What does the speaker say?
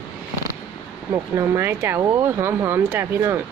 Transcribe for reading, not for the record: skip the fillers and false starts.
หมกหน่อไม้จ้ะโอ้ยหอมหอมจ้ะพี่น้อง